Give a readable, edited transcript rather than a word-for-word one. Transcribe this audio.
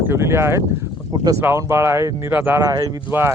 ठेवलेली आहेत. कुठलं श्रावणबाळ आहे, निराधार आहे, विधवा.